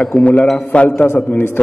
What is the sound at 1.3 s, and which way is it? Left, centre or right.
Speech, left.